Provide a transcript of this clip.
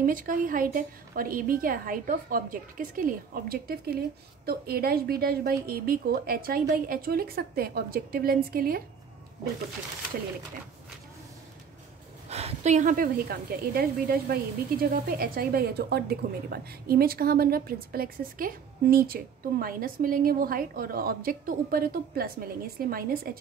Image का ही height है और AB क्या है, height of object, किसके लिए, ऑब्जेक्टिव के लिए। तो A dash B dash by AB को HI by HO लिख सकते हैं ऑब्जेक्टिव लेंस के लिए, बिल्कुल ठीक। चलिए लिखते हैं। तो यहाँ पे वही काम किया, A dash B dash by AB की जगह पे HI by HO। और देखो मेरी बात, इमेज कहाँ बन रहा है, प्रिंसिपल एक्सिस के नीचे, तो माइनस मिलेंगे वो हाइट, और ऑब्जेक्ट तो ऊपर है तो प्लस मिलेंगे, इसलिए माइनस।